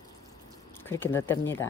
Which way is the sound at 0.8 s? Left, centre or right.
Centre.